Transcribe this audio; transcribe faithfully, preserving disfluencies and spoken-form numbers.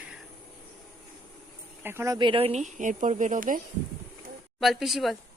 এখনো বেরোয়নি, এরপর বেরোবে। বল পিসি বল।